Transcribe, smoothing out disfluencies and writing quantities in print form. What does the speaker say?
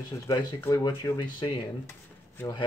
This is basically what you'll be seeing. You'll have